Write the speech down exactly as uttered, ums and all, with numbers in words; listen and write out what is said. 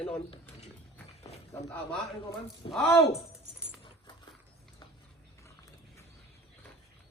นอน ลำเอามาไอ้ของมันเอา